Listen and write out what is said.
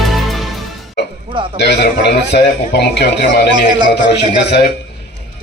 देवेंद्र फडणवीस साहेब, उपमुख्यमंत्री माननीय एकनाथराव शिंदे साहेब.